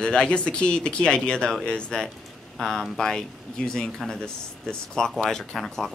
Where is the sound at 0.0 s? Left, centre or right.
Centre.